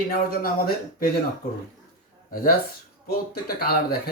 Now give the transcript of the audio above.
নেওয়ার জন্য আমাদের পেজে নক করুন। জাস্ট প্রত্যেকটা কালার দেখাই।